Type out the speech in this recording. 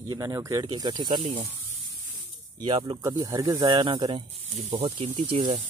ये मैंने उखेड़ के इकट्ठे कर ली हैं। ये आप लोग कभी हरगिज़ ज़ाया ना करें, ये बहुत कीमती चीज़ है।